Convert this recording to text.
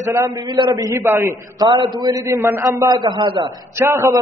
السلام بی ویل ربه باغی قالت ویل دی من انباک هذا، چا خبر.